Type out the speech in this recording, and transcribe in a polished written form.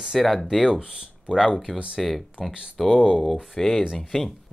A Deus por algo que você conquistou ou fez, enfim?